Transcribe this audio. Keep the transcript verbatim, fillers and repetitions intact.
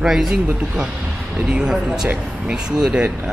Pricing bertukar. Jadi you have to check, make sure that.